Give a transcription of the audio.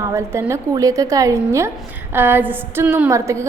രാവിലെ തന്നെ കുളിയൊക്കെ കഴിഞ്ഞ് ജസ്റ്റ് ഒന്ന് ഉമ്മറത്തേക്ക്.